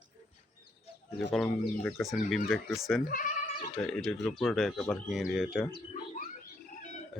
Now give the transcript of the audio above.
এই যে কলম দেখতেছেন, বিম দেখতেছেন, এটা এটা হলো পুরোটা একটা পার্কিং এরিয়া এটা।